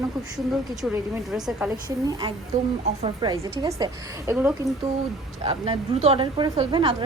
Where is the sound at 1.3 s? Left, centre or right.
Centre.